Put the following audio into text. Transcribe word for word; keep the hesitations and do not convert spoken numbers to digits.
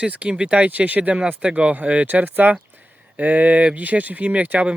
Wszystkim witajcie siedemnastego czerwca. W dzisiejszym filmie chciałbym